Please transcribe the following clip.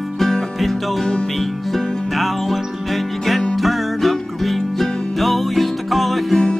or pinto beans. Now and then you get turnip greens. No use to call it.